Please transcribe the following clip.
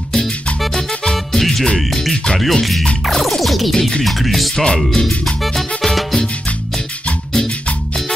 DJ y Karaoke Cristal.